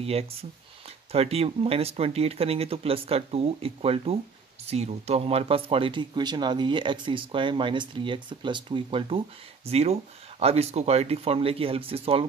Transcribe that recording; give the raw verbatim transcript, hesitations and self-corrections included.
X thirty minus twenty eight करेंगे तो plus का two equal to zero. तो अब हमारे पास क्वाड्रेटिक इक्वेशन आ गई है x square minus three x plus two equal to zero. अब इसको क्वाड्रेटिक फॉर्मूले की हेल्प से सॉल्व।